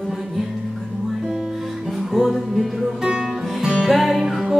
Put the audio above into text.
Монеты в кармане у входа в метро. Гарри.